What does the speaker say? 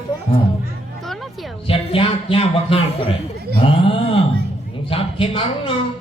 હા. શેઠ ક્યાં ક્યાં વખાણ કરે. હા. હું સાપખી મારું ને.